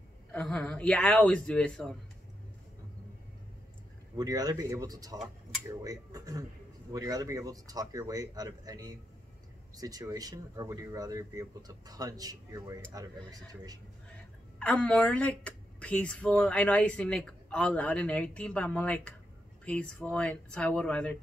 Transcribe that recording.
Uh-huh. Yeah, I always do it, so. Would you rather be able to talk your way? Would you rather be able to talk your way out of any situation, or would you rather be able to punch your way out of every situation? I'm more like peaceful. I know I seem like all loud and everything, but I'm more like peaceful, and so I would rather.